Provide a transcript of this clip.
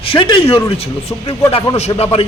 সেটাই জরুরি ছিল। সুপ্রিম কোর্ট এখনো সে ব্যাপারে।